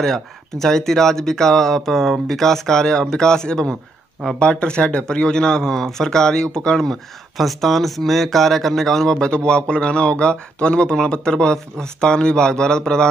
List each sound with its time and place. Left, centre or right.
0.0 s speech: centre
7.3 s speech: centre